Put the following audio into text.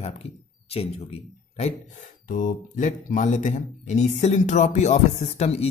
आपकी चेंज होगी, राइट। तो लेट मान लेते हैं initial entropy of a system.